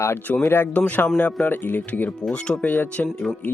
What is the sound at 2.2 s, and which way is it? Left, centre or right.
Speech, centre.